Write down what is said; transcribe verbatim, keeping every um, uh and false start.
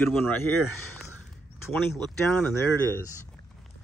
Good one right here. twenty, look down, and there it is.